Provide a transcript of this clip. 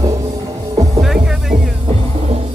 Thank you, thank you.